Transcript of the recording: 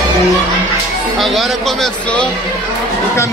Agora começou o caminho.